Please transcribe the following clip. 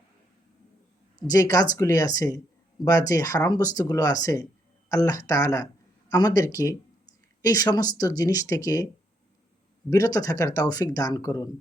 যে কাজগুলি আছে বা যে হারাম বস্তুগুলো আছে, আল্লাহ তাআলা আমাদেরকে এই সমস্ত জিনিস থেকে বিরত থাকার তৌফিক দান করুন।